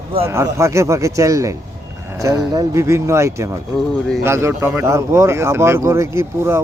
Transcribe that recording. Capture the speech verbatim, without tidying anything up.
আর ফাঁকে ফাঁকে চাল ডাল, চাল ডাল বিভিন্ন আইটেম আর কি। গাজর, টমেটো, ঠিক আছে, তারপর আবার লেবু। করে কি পুরা।